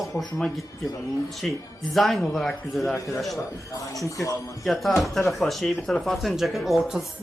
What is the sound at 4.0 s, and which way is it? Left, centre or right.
Speech, left.